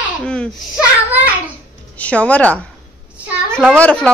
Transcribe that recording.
ಶವರಾ? Flower.